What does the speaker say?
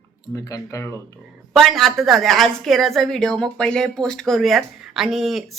मी कंटाळलो होतो. पण आता जाऊ द्या, आज केरळचा व्हिडिओ मग पहिले पोस्ट करूयात आणि.